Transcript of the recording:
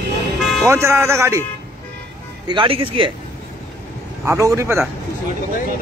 कौन चला रहा था गाड़ी? ये गाड़ी किसकी है? आप लोगों को नहीं पता?